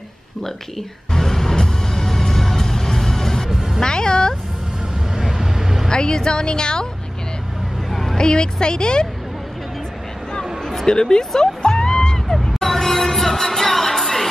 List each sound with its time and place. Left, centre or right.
0.4 s music: centre
3.4 s music: centre
3.8 s speech: left
5.1 s vehicle: right
5.9 s speech: left
7.9 s vehicle: centre
8.2 s speech: left
10.9 s music: left
12.6 s music: centre